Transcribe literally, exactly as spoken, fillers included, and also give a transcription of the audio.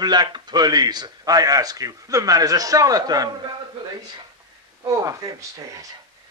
Black police, I ask you. The man is a charlatan. What about the police? Oh, them stairs.